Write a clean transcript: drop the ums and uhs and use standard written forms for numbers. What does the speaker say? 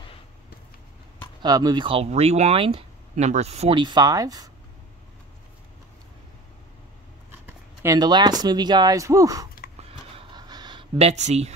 A movie called Rewind, number 45. And the last movie, guys, whew, Betsy.